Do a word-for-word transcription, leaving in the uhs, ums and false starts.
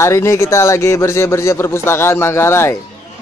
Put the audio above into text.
Hari ini kita lagi bersih-bersih perpustakaan Manggarai.